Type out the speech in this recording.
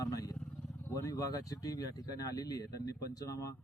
नाही. वन विभागाची टीम या ठिकाणी आलेली आहे. त्यांनी पंचनामा.